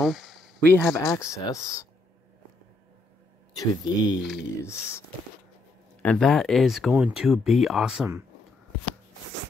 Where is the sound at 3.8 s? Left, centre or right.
Centre.